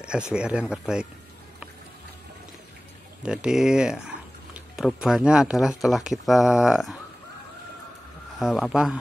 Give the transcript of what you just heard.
SWR yang terbaik. Jadi perubahannya adalah setelah kita